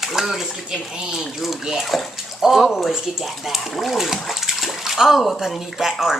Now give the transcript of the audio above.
Ooh, let's get them hands. Ooh, yeah. Oh, let's get that back. Ooh. Oh, up underneath that arm.